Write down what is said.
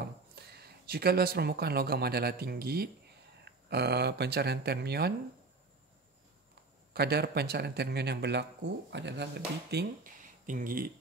Jika luas permukaan logam adalah tinggi, pencarian termion, kadar pencarian termion yang berlaku adalah lebih tinggi.